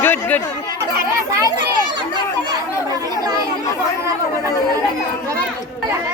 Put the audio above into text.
Good good.